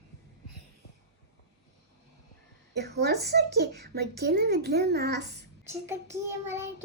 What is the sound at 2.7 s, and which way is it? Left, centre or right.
A child's voice, right.